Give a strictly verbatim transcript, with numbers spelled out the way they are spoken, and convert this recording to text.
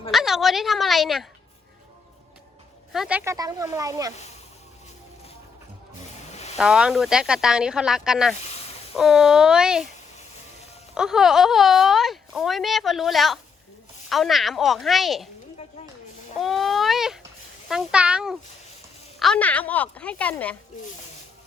อ่ะสองคนนี้ทำอะไรเนี่ย ฮะแจ๊กกระตังทำอะไรเนี่ย ตองดูแจ๊กกระตังนี่เขารักกันนะ โอ้ย โอ้โห โอ้โห โอ้ยแม่ฟนรู้แล้ว เอาหนามออกให้ โอ้ย ตังตัง เอาหนามออกให้กันไหม